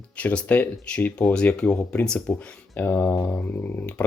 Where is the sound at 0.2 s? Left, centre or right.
Left.